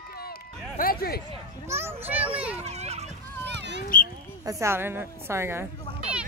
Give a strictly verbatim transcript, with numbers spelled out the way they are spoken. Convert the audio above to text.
Patrick! That's out, isn't it? Sorry, guys.